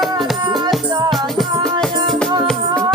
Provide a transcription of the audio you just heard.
আশা নাই আমার।